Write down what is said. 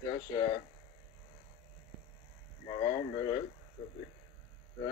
שהגמרא אומרת, צדיק.